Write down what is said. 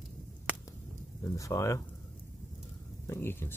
In the fire. I think you can